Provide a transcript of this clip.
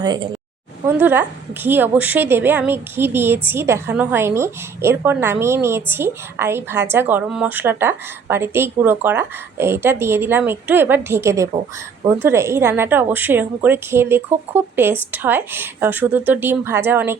হয়ে গেলে। বন্ধুরা, ঘি অবশ্যই দেবে, আমি ঘি দিয়েছি, দেখানো হয়নি। এরপর নামিয়ে নিয়েছি। আর এই ভাজা গরম মশলাটা বাড়িতেই গুঁড়ো করা, এটা দিয়ে দিলাম একটু। এবার ঢেকে দেবো। বন্ধুরা, এই রান্নাটা অবশ্যই এরকম করে খেয়ে দেখো, খুব টেস্ট হয়। শুধু তো ডিম ভাজা অনেক।